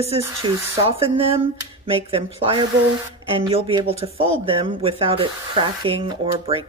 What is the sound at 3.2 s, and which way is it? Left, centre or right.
Speech, right.